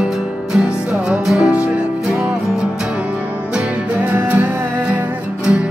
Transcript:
Yes, I worship your holy name.